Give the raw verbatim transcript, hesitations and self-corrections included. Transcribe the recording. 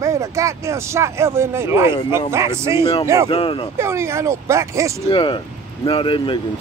Made a goddamn shot ever in their life. A Yeah, now vaccine, now never. Moderna. They don't even have no back history. Yeah, now they making.